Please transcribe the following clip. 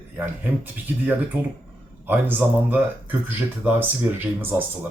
Yani hem tip 2 diyabet olup aynı zamanda kök hücre tedavisi vereceğimiz hastalar.